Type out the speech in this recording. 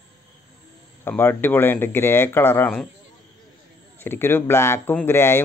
സംഭവം അടിപൊളിയുണ്ട്. ഗ്രേ കളറാണ്, ശരിക്കൊരു ബ്ലാക്കും ഗ്രേയും.